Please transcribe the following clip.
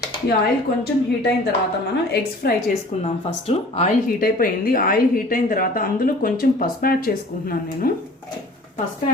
ఈ ఆయిల్ కొంచెం హీట్ అయిన తర్వాత మనం ఎగ్స్ ఫ్రై చేసుకుందాం. First oil heat అయిపోయింది. ఆయిల్ హీట్ అయిన తర్వాత అందులో కొంచెం పసుపు యాడ్ చేసుకుంటున్నాను నేను. పసుపు.